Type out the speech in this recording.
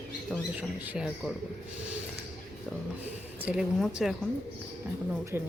তোমাদের সঙ্গে শেয়ার করব। তো ছেলে ঘুমোচ্ছে এখন, এখনও ওঠেনি।